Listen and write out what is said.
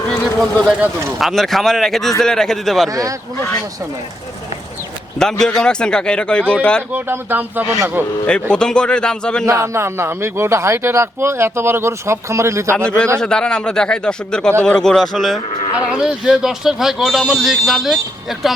বিনি পর্যন্ত দেখা দেবো। আপনার খামারে রেখে দিতে চাইলে রেখে দিতে পারবে। হ্যাঁ, কোনো সমস্যা নাই। দাম কিরকম রাখছেন কাকা এরকম এই গরুটার? গরুটা আমি দাম চাবো না গো। এই প্রথম গরুটার দাম চাবেন না? না না না, আমি গরুটা হাইটে রাখবো। এত বড় গরু সব খামারে নিতে পারবে না। আপনি ওই পাশে দাঁড়ান, আমরা দেখাই দর্শকদের কত বড় গরু আসলে। আর আমি যে দর্শক ভাই গরুটা আমার লিক না লিক একটু।